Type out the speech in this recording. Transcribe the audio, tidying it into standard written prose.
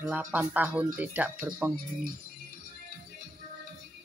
8 tahun tidak berpenghuni.